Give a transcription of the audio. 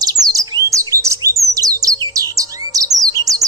(no speech)